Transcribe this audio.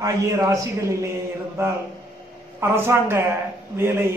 ஆகிய ராசிகளிலே இருந்தால் அரசாங்க வேலை.